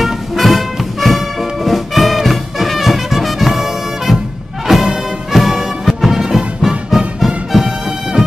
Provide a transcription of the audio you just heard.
(no speech)